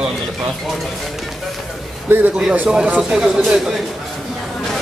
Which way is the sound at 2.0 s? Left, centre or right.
Right.